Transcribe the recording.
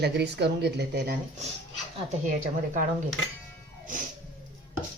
Greece करून घेतले तेलाने. आता हे याच्यामध्ये काढून घेते.